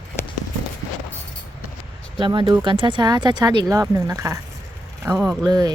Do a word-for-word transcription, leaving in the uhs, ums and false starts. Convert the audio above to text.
เรามาดูกันช้าๆชัดๆอีกรอบหนึ่งนะคะ เอาออกเลย